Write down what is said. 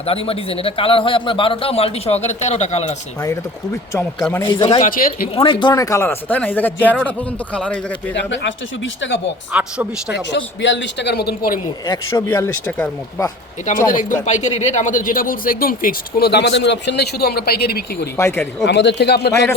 দাদিমা ডিজাইন, এটা কালার হয় আপনার 12টা, মাল্টি সহকারে 13টা কালার আছে। ভাই, এটা তো খুবই চমৎকার, মানে এই জায়গায় একদম কাচের, অনেক ধরনের কালার আছে, তাই না? এই জায়গায় 13টা পর্যন্ত কালার এই জায়গায় পেয়ে যাবে। এটা আপনার 820 টাকা বক্স। 820 টাকা বক্স। 142 টাকার মতন পরে মোট। 142 টাকার মোট, বাহ। এটা আমাদের একদম পাইকারি রেট, আমাদের যেটা বলছে একদম ফিক্সড, কোনো দামাদামির অপশন নেই, শুধু আমরা পাইকারি বিক্রি করি। পাইকারি, ওকে। আমাদের থেকে আপনার ভাই, এটা